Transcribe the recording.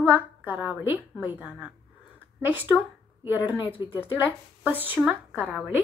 ಕರಾವಳಿ ಮೈದಾನ. ನೆಕ್ಸ್ಟು ಎರಡನೇದು ವಿದ್ಯಾರ್ಥಿಗಳೇ, ಪಶ್ಚಿಮ ಕರಾವಳಿ.